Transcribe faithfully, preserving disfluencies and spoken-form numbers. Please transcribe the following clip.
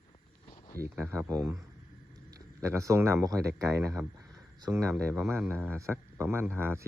อีกนะครับผม แล้วก็ส่งน้ำบ่ค่อยได้ไกลนะครับ ส่งน้ำได้ประมาณอ่าสักประมาณห้าสิบ